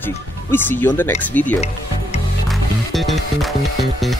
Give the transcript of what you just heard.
We see you on the next video.